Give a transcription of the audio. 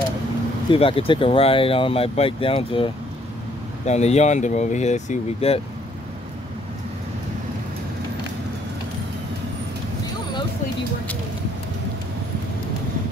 See if I could take a ride on my bike down to yonder over here, see what we get. You'll mostly be working.